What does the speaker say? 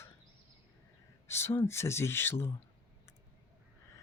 Сонце зійшло.